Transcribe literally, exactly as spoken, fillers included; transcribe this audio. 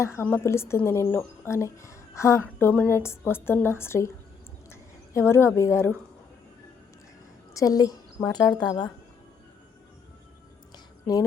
అమ్మ పిలుస్తుంది నిన్ను అని. హా టూ మినిట్స్ వస్తున్నా శ్రీ. ఎవరు అభిగారు? చెల్లి మాట్లాడతావా? నేను.